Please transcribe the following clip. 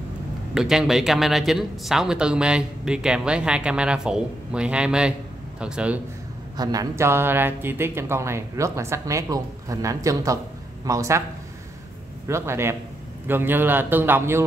Được trang bị camera chính 64 m đi kèm với hai camera phụ 12 m. Thật sự hình ảnh cho ra chi tiết trên con này rất là sắc nét luôn, hình ảnh chân thực, màu sắc rất là đẹp, gần như là tương đồng như.